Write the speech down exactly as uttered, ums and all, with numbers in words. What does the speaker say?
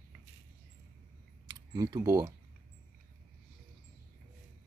Muito boa.